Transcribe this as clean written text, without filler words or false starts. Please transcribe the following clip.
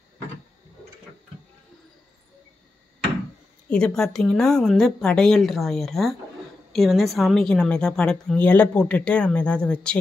இது பார்த்திங்கன்னா வந்து படையல் ராயரை. இது வந்து சாமிக்கு நம்ம எதாவது படைப்போம், இலை போட்டுட்டு நம்ம ஏதாவது வச்சு.